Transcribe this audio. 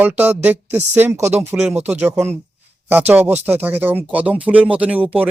ফলটা দেখতে সেম কদম ফুলের মতো, যখন কাঁচা অবস্থায় থাকে তখন কদম ফুলের মতনই উপরে।